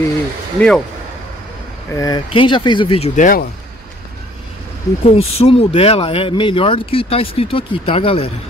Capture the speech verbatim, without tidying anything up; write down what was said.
Meu, é, quem já fez o vídeo dela, o consumo dela é melhor do que está escrito aqui, tá, galera?